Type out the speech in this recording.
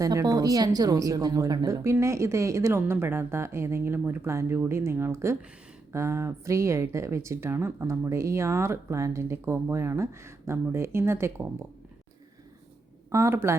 അപ്പോൾ ഈ 5 റോസ് ഈ കോമ്പോയിലുണ്ട്. പിന്നെ ഇതിലൊന്നും പെടാത്ത ഏതെങ്കിലും ഒരു പ്ലാന്റ് കൂടി നിങ്ങൾക്ക് ഫ്രീ ആയിട്ട് വെച്ചിട്ടാണ് നമ്മുടെ ഈ 6 പ്ലാന്റിന്റെ കോംബോയാണ് നമ്മുടെ ഇന്നത്തെ കോംബോ. 6 പ്ലാന്റ്.